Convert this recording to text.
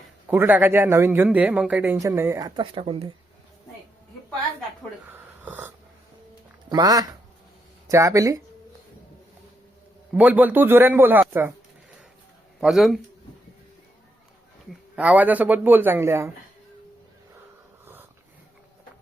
कुठं टाकायच्या? नवीन घेऊन दे मग, काही टेन्शन नाही. आताच टाकून दे. नाही, हे पाच गाठोडे. मा चहा पेली? बोल बोल, तू जोऱ्यान बोल. हा, अजून आवाजासोबत बोल चांगल्या.